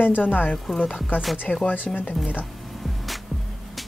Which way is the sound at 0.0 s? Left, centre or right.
Left.